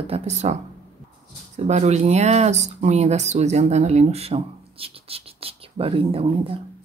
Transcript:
Tá, pessoal? Esse barulhinho é as unhas da Suzy andando ali no chão. Tic, tic, tic, o barulhinho da unha dela.